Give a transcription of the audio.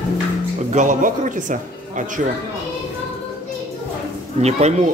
Голова крутится? А чё? Не пойму.